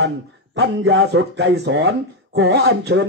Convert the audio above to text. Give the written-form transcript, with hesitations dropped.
ปัญญาสดไกรสอนขออัญเชิญ